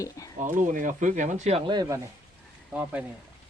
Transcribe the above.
ออกลูกนี่ก็ฝึกให้มันเชื่องเลยบัดนี้ ต่อไปนี่